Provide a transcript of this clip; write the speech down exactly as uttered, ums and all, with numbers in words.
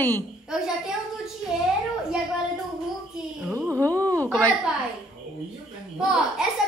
Eu já tenho do dinheiro e agora do Hulk. Uhul! Como é Olha, pai. Ó, essa